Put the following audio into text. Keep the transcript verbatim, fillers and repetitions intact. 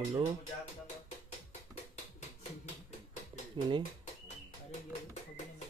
Dulu. Ini.